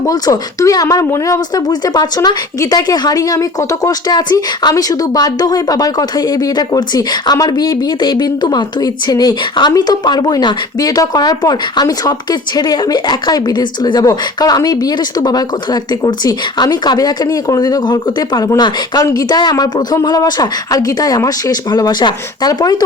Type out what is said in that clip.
বলছো? তুমি আমার মনের অবস্থা বুঝতে পারছো না? গীতাকে হারিয়ে আমি কত কষ্টে আছি। আমি শুধু বাধ্য হয়ে বাবার কথায় এই বিয়েটা করছি। আমার বিয়েতে বিন্দু মাত্র ইচ্ছে নেই। আমি তো পারবোই না। বিয়েটা করার পর আমি সবকে ছেড়ে আমি একাই বিদেশ চলে যাব, কারণ আমি বিয়েটা শুধু বাবার কথা রাখতে করছি। আমি কাবেয়াকে নিয়ে কোনোদিনও ঘর করতে পারবো না, কারণ গীতায় আমার প্রথম ভালোবাসা আর গীতায় আমার শেষ ভালোবাসা। তারপরেই তো।